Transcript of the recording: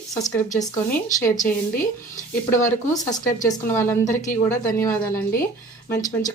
Subscribe చేసుకొని share చేయండి. ఇప్పటి వరకు సబ్స్క్రైబ్ చేసుకున్న వాళ్ళందరికీ కూడా ధన్యవాదాలండి. మంచి మంచి.